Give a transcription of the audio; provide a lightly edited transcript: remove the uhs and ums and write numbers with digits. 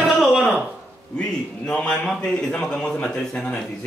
Kaka wana. Oui, normalement mpe eza makambo oyo matalisi yanga na vision.